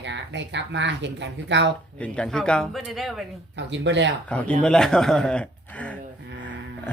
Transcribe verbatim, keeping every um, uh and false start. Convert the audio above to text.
ก็ได้กลับมาเห็นกันคือเก่า เห็นกันคือเก่า เบิดเด้อบัดนี้ เขากินเบิดแล้ว เขากินไปแล้ว อ่า